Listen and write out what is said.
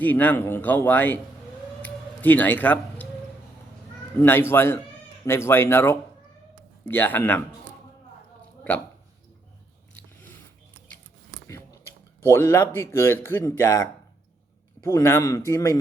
ที่นั่งของเขาไว้ ที่ไหนครับ ในไฟนรก ยะฮันนัม ครับ ผลลัพธ์ที่เกิดขึ้นจาก ผู้นำที่ไม่